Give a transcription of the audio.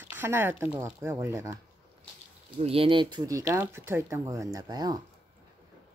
하나였던 것 같고요, 원래가. 그리고 얘네 둘이가 붙어있던 거였나 봐요.